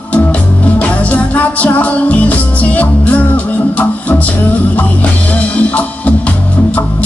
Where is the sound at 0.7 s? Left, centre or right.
Left.